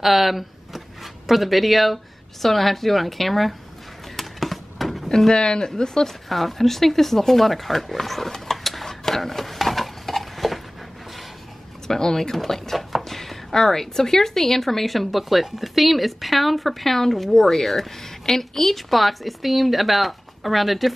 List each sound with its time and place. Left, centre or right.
0.0 s speech: centre
4.2 s a sound: centre
5.3 s speech: centre
6.2 s speech: centre
11.9 s speech: centre